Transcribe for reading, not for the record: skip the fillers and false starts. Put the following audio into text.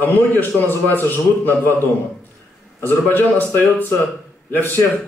А многие, что называется, живут на два дома. Азербайджан остается для всех.